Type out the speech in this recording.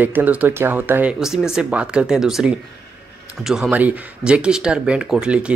देखते हैं दोस्तों क्या होता है। उसी में से बात करते हैं दूसरी जो हमारी जैकी स्टार बैंड कोटली की।